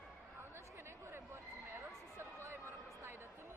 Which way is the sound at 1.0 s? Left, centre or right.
Right.